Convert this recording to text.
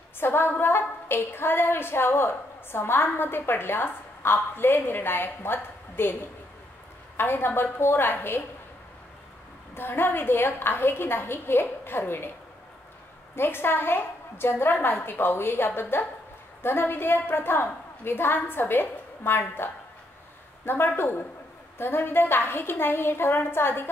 सभागृहात एखाद्या विषयावर समान मते पडल्यास आपले निर्णायक मत देणे. आणि नंबर 4 आहे धनविधेयक आहे की नाही हे ठरविणे. नेक्स्ट आहे जनरल माहिती पाहूया याबद्दल. धनविधेयक प्रथम विधानसभेत मांडतात. नंबर 2, धनविधेयक आहे की नाही हे ठरवण्याचा अधिकार.